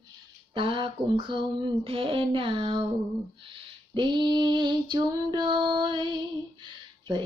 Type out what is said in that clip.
Ta cũng không thể nào đi chung đôi. Vậy.